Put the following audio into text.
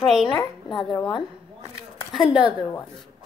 Trainer, another one. Another one.